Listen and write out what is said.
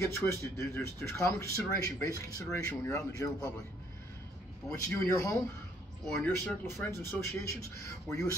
Get twisted. There's common consideration, basic consideration when you're out in the general public. But what you do in your home or in your circle of friends and associations where you